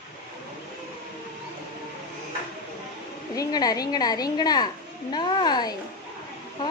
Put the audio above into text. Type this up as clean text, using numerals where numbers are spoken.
રીંગણા, રીંગણા, રીંગણા નહીં.